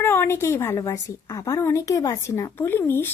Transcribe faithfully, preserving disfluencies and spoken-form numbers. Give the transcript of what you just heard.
আমরা অনেকেই ভালোবাসি, আবার অনেকে বাসি না, বলি মিষ্টি।